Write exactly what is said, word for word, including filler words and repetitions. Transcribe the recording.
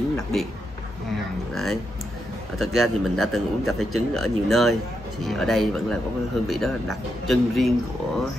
Đặc biệt. Ừ. Đấy. Thật ra thì mình đã từng uống cà phê trứng ở nhiều nơi, thì Ừ. ở đây vẫn là có cái hương vị đó là đặc trưng riêng của.